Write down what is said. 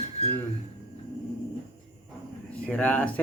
Sira.